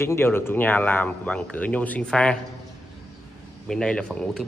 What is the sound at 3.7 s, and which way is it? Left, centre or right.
Speech, centre.